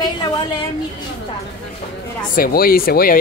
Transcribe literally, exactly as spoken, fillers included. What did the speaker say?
Le voy a leer mi lista. Cebolla y cebolla.